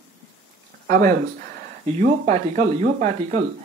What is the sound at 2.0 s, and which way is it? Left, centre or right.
Speech, right.